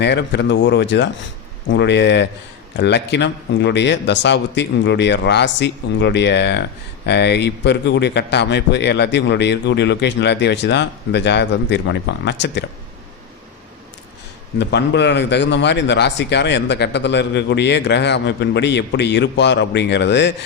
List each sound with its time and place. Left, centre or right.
0.0 s speech: left
14.6 s speech: left